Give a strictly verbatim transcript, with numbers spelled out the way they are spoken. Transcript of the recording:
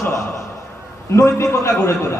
হওয়া, নৈতিকতা গড়ে তোলা।